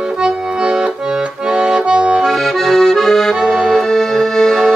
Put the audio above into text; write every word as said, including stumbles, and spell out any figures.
(no speech)